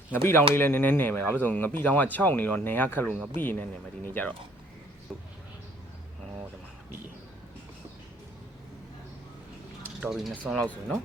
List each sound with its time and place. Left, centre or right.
0.1 s speech: left
10.0 s speech: centre